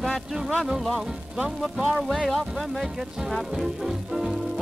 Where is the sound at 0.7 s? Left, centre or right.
Centre.